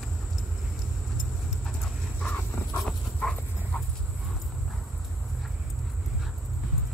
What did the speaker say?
(no speech)